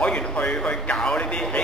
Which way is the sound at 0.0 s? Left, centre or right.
Left.